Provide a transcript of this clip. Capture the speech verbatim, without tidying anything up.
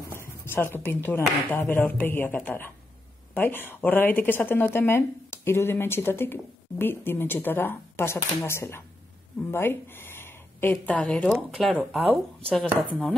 Sartu pinturan eta bera aurpegiak atara. Bai? Horregaitik esaten dut hemen, hiru dimentsiotatik bi dimentsiotara pasatzen gazela. Bai? Eta gero, claro, hau, zer gertatzen da?